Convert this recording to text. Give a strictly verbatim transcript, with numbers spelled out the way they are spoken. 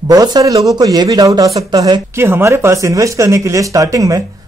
बहुत सारे लोगों को ये भी डाउट आ सकता है कि हमारे पास इन्वेस्ट करने के लिए स्टार्टिंग में।